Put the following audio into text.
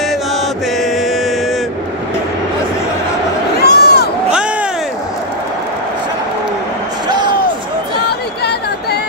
Quédate. ¡Eh! Xavi, quédate.